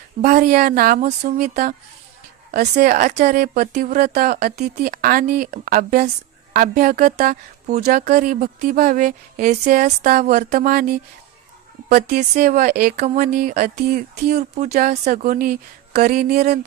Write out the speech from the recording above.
भार्या नाम सुमिता. असे आचारे पतिव्रता अतिथी आणि अभ्यागता पूजा करी भक्तिभावे. ऐसे असता वर्तमानी पतिसेवा एकमनी अतिथी पूजा सगुणी करी निरंतर.